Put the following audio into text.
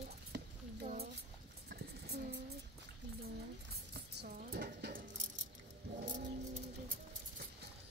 2، 5، 2، 4.